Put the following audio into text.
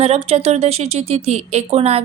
नरक चतुर्दशीची तिथी 19.